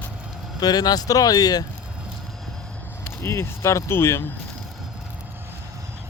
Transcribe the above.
Перенастроює і стартуємо.